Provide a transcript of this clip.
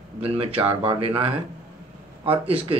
दिन में 4 बार लेना है और इसके।